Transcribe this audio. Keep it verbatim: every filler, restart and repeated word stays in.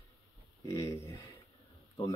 えー、どんな